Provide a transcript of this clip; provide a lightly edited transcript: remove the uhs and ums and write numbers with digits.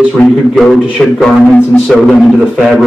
Where you could go to shed garments and sew them into the fabric.